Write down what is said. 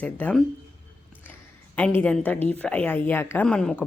చేద్దాం. అండ్ ఇదంతా deep fry అయ్యాక మనం ఒక